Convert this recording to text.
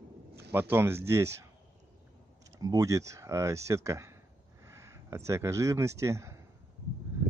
Потом здесь будет сетка от всякой живности.